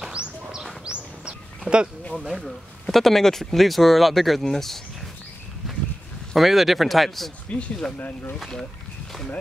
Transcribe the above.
I thought the mango leaves were a lot bigger than this. Or maybe they're different types. Different species of mangrove, but.